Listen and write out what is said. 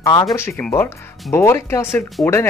ആകർഷിക്കുമ്പോൾ boric acid ഉടനടി